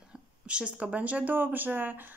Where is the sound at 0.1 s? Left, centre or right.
Right.